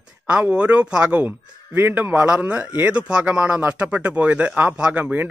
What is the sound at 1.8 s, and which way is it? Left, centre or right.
Speech, right.